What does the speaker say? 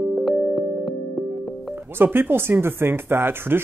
So people seem to think that traditional